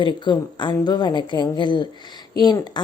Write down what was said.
இருக்கும் அன்பு வணக்கங்கள். என்